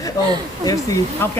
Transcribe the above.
โอ้ FC เอา